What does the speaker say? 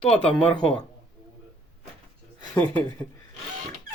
Хто там, Марго?